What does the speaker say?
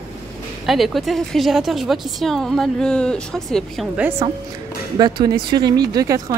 Allez, côté réfrigérateur, je vois qu'ici on a le... Je crois que c'est les prix en baisse. Hein. Bâtonnet surimi 2,99.